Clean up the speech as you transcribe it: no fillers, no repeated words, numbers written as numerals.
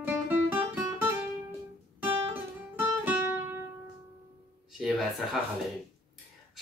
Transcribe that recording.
שיהיה בהצלחה חברים.